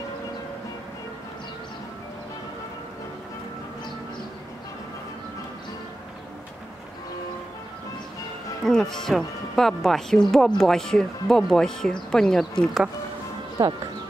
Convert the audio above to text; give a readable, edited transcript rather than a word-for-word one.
Ну все, бабахи, бабахи, бабахи, понятненько. Так.